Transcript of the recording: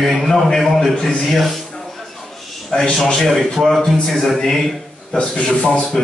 Eu énormément de plaisir à échanger avec toi toutes ces années, parce que je pense que